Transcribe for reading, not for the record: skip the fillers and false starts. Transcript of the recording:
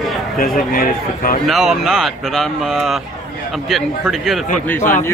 Designated photographer? No, I'm not, but I'm getting pretty good at putting these on